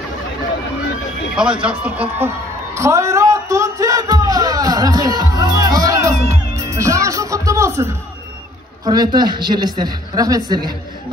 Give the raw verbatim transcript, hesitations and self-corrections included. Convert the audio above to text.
Қалай, жақсы тұрып қалдық па? Қайрат Түнтеков! Рахмет. Алла разы болсын. Жаңа жыл құтты болсын. Құрметті жерлестер, рахмет сіздерге.